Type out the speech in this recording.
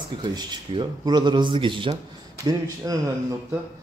Askı kayışı çıkıyor. Buraları hızlı geçeceğim. Benim için en önemli nokta.